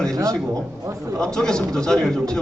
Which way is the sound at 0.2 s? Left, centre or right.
Right.